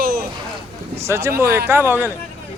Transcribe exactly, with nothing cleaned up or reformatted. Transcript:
सचिन भाऊ, हे काय भाव गेले?